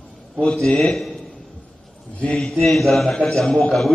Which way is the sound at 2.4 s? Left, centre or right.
Centre.